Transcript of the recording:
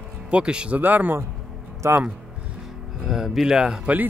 Поки що задармо, там біля поліції.